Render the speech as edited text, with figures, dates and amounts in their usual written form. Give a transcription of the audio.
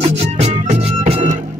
(no speech)